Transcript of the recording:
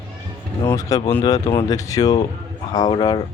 নমস্কার বন্ধুরা, তোমরা দেখছো হাওড়ার।